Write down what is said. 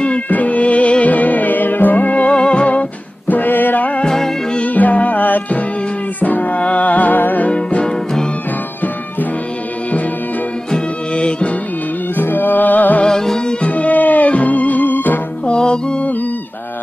白路飞来呀金山，天光双天予阮。